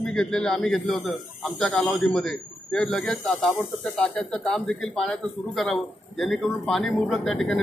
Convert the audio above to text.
आम्ही घेतलं होतं आमच्या कालावधीमध्ये, ते लगेच ताबडतोब त्या टाक्याचं काम देखील पाण्याचं सुरू करावं, जेणेकरून पाणी मुबलक त्या ठिकाणी.